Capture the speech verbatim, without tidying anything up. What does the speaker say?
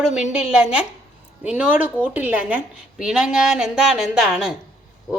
മിണ്ടില്ല ഞാൻ, നിന്നോട് കൂട്ടില്ല ഞാൻ, പിണങ്ങാൻ എന്താണ് എന്താണ്.